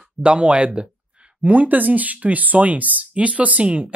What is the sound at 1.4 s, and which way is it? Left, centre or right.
Speech, right.